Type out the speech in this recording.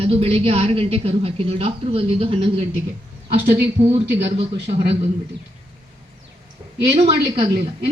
ಅದು ಬೆಳಗ್ಗೆ 6 ಗಂಟೆ ಕರು ಹಾಕಿದ್ದು. ಡಾಕ್ಟ್ರು ಬಂದಿದ್ದು 11 ಗಂಟೆಗೆ. ಅಷ್ಟೊತ್ತಿಗೆ ಪೂರ್ತಿ ಗರ್ಭಕೋಶ ಹೊರಗೆ ಬಂದ್ಬಿಟ್ಟಿತ್ತು. ಏನೂ ಮಾಡ್ಲಿಕ್ಕಾಗಲಿಲ್ಲ.